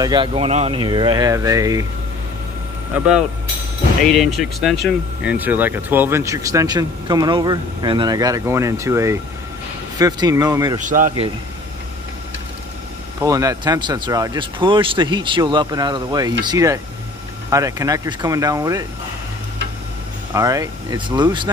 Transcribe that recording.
I got going on here, I have a about 8-inch extension into like a 12-inch extension coming over, and then I got it going into a 15 millimeter socket, pulling that temp sensor out. Just push the heat shield up and out of the way. You see that, how that connector's coming down with it? All right, it's loose now.